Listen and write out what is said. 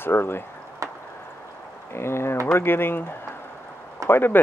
Early. And we're getting quite a bit.